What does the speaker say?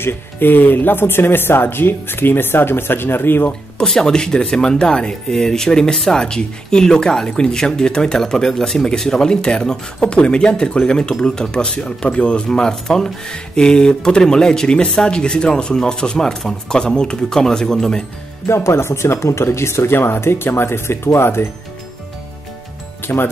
E la funzione messaggi, scrivi messaggio, messaggi in arrivo. Possiamo decidere se mandare e ricevere i messaggi in locale, quindi diciamo direttamente alla propria la SIM che si trova all'interno, oppure mediante il collegamento Bluetooth al proprio smartphone, e potremo leggere i messaggi che si trovano sul nostro smartphone, cosa molto più comoda secondo me. Abbiamo poi la funzione appunto registro chiamate, chiamate effettuate, chiamate.